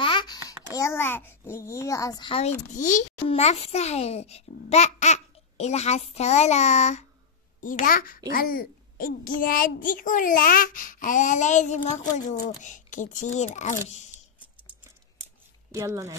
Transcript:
يلا نجيب أصحابي دي ما افتح بقى الحصالة. إيه ده؟ الجنيهات دي كلها أنا لازم اخده كتير قوي. يلا نعمل.